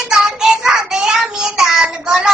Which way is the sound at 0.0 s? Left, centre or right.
Centre.